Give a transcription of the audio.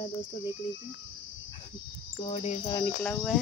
दोस्तों देख लीजिए, बहुत ढेर सारा निकला हुआ है।